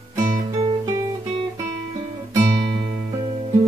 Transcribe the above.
(no speech)